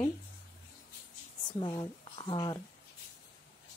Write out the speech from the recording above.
Small r.